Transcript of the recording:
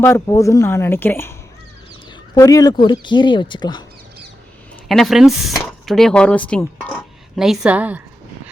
சாம்பார் போதும்னு நான் நினைக்கிறேன். பொரியலுக்கு ஒரு கீரையை வச்சுக்கலாம். என்ன friends, today harvesting நைஸா?